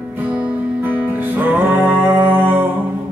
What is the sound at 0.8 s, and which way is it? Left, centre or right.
Music, right.